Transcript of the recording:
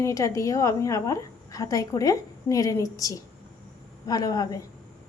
চিনিটা দিয়েও আমি আবার হাতায় করে নেড়ে নিচ্ছি ভালোভাবে।